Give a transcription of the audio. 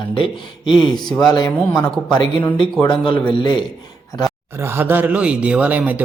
అండి. ఈ శివాలయము మనకు పరిగి నుండి కోడంగల్ వెళ్ళే రహదారిలో ఈ దేవాలయం అయితే.